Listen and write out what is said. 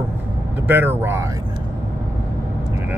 The better ride. You know?